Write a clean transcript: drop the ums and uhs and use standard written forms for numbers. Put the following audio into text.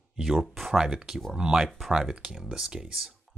your private key, or my private key in this case.